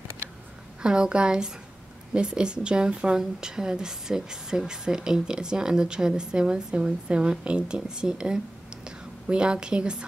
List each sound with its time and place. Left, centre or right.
0.8 s a woman's voice: centre